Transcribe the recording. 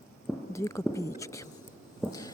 2 копієчки.